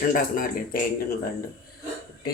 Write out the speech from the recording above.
ഉണ്ടാക്കണമല്ലേ, തേങ്ങയൊന്നും ഇടാണ്ട്.